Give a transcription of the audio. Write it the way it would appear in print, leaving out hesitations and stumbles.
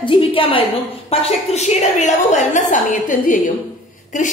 ജീവിക്കാമായിരുന്നു. പക്ഷെ കൃഷിയുടെ വിളവ് വരുന്ന സമയത്ത് എന്ത് ചെയ്യും?